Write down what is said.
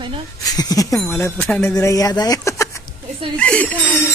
मलाई पुरानो कुरा याद आयो।